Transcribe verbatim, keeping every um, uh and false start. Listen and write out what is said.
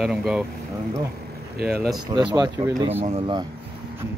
Let him go. Let him go. Yeah, let's let's watch you release. Put him on the line.